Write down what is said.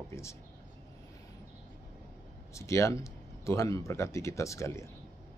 Provinsi. Sekian, Tuhan memberkati kita sekalian.